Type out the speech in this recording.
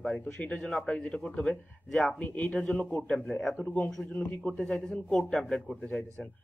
পারি। তো সেইটার জন্য আপনাকে যেটা করতে হবে যে আপনি এইটার জন্য কোড টেমপ্লেট, এতটুকু অংশের জন্য কি করতে চাইতেছেন, কোড টেমপ্লেট করতে চাইতেছেন।